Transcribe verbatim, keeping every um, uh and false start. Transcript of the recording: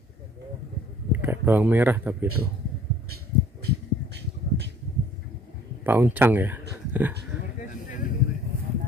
Kayak bawang merah tapi itu. Pak Uncang ya.